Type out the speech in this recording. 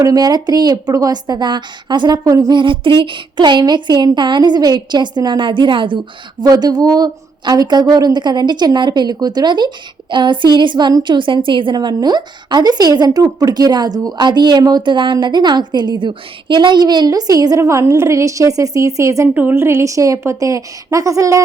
పొలిమేర 3 ఎప్పుడు వస్తుందా, అసలు ఆ పొలిమేర 3 క్లైమాక్స్ ఏంటా అనేసి వెయిట్ చేస్తున్నాను, అది రాదు. వధువు అవికా గోర్ ఉంది కదండి, చిన్నారి పెళ్లి కూతురు, అది సిరీస్ 1 చూసాను, సీజన్ 1, అది సీజన్ 2 ఇప్పటికీ రాదు. అది ఏమవుతుందా అన్నది నాకు తెలీదు. ఇలా వీళ్ళు సీజన్ 1 రిలీజ్ చేసేసి సీజన్ 2 రిలీజ్ చేయకపోతే నాకు అసలు.